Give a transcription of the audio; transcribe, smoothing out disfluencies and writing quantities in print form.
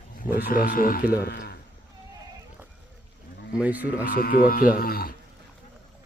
म्हैसूर असो वा खिलार, म्हैसूर असो किंवा खिलार.